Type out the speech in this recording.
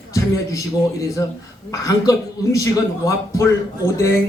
참여해 주시고 이래서 마음껏 음식은 와플, 오뎅.